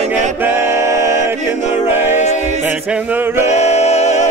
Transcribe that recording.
Get back in the race, back in the race.